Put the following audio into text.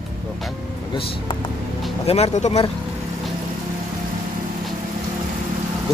Tuh kan, bagus. Oke Mar, tutup Mar.